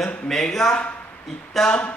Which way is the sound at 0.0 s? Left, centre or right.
Centre.